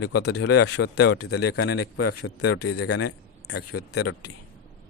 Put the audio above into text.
কতটি হলো? 113টি। তাহলে এখানে লিখবো 113টি, যেখানে 113টি।